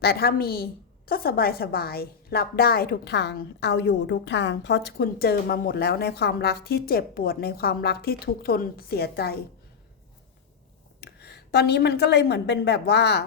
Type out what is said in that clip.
แต่ถ้ามีก็สบายสบายรับได้ทุกทาง เอาอยู่ทุกทาง เพราะคุณเจอมาหมดแล้วในความรักที่เจ็บปวดในความรักที่ทุกข์ทนเสียใจ ตอนนี้มันก็เลยเหมือนเป็นแบบว่า